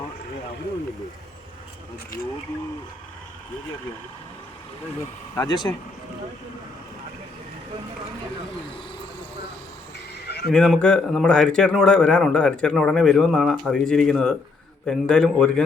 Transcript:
രാജേഷേ. ഇനി നമുക്ക് നമ്മുടെ ഹരിച്ചേട്ടനൂടെ വരാനുണ്ട്. ഹരിച്ചേട്ടൻ ഉടനെ വരുമെന്നാണ് അറിയിച്ചിരിക്കുന്നത്. അപ്പോൾ എന്തായാലും.